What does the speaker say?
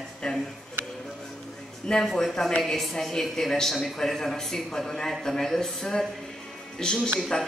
Nem voltam egészen 7 éves, amikor ezen a színpadon álltam először. Zsuzsit,